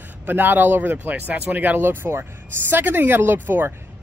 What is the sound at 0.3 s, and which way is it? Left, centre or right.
Speech, right.